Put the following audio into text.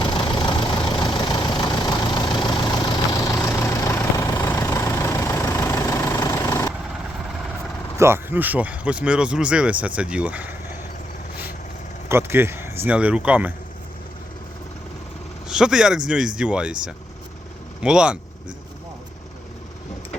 Так, ну що, ось ми розгрузили все це діло. Катки зняли руками. Що ти, Ярик, з нього здіваєшся? Мулан!